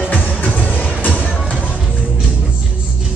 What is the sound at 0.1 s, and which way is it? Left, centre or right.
Music, left.